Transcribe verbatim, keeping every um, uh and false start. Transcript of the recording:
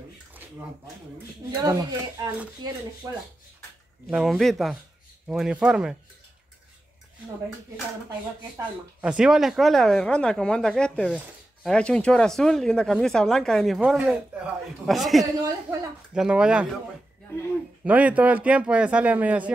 Yo lo vi antier en la escuela. La bombita, un uniforme. No, pero si esa alma está igual que esta alma. Así va a la escuela, ve, Ronald, como anda que este, ve. Ha hecho un chor azul y una camisa blanca de uniforme. No, pero no va a la escuela. Ya no vaya. No, y todo el tiempo sale a media.